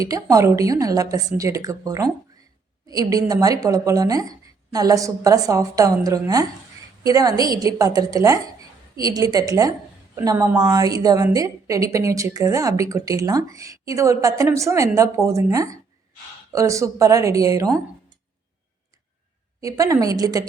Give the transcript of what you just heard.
மறுபடியும் நல்லா பிசைஞ்சு எடுக்க போகிறோம். இப்படி இந்த மாதிரி பொல பொலன்னு நல்லா சூப்பராக சாஃப்டாக வந்துருங்க. இதை வந்து இட்லி பாத்திரத்தில், இட்லி தட்டில் நம்ம இதை வந்து ரெடி பண்ணி வச்சுருக்கிறத அப்படி கொட்டிடலாம். இது ஒரு 10 நிமிஷம் வெந்தால் போதுங்க, ஒரு சூப்பராக ரெடி ஆயிரும். இப்போ நம்ம இட்லி தட்டில்.